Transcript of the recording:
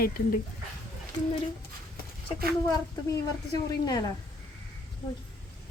ആയിട്ടുണ്ട്. ഇന്നൊരു ഉച്ചക്കൊന്ന് വറുത്ത് മീൻ വറുത്ത് ചോറ് തിന്നാലോ.